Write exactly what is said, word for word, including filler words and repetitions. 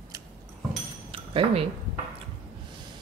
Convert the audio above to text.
Very.